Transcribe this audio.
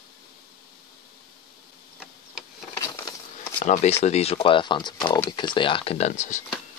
And obviously these require phantom power because they are condensers.